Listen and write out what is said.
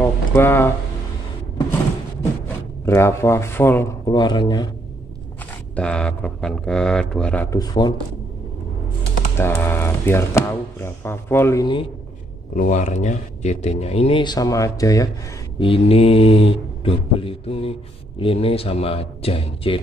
Coba berapa volt keluarnya. Kita keluarkan ke 200 volt, kita biar tahu berapa volt ini keluarnya CT nya. Ini sama aja ya, ini double itu, ini sama aja.